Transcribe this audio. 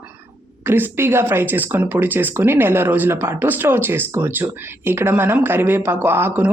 క్రిస్పీగా ఫ్రై చేసుకొని పొడి చేసుకొని నెల రోజుల పాటు స్టోర్ చేసుకోవచ్చు. ఇక్కడ మనం కరివేపాకు ఆకును